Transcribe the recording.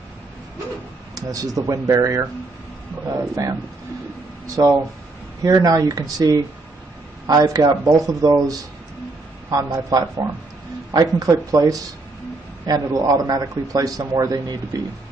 This is the wind barrier fan. So here now you can see I've got both of those on my platform. I can click place and it'll automatically place them where they need to be.